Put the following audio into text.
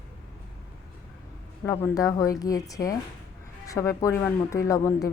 লবণ দেওয়া হয়ে গিয়েছে। সবাই পরিমাণ মতোই লবণ দেবে।